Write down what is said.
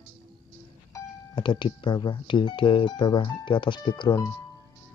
Ada di bawah, di bawah, di atas background.